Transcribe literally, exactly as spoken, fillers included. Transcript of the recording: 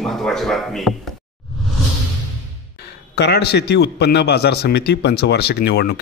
महत्त्वाची बातमी. कराड शेती उत्पन्न बाजार समिती पंचवार्षिक निवडणूक.